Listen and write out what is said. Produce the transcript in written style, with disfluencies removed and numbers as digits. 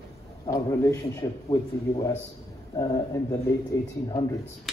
Our relationship with the U.S. In the late 1800s.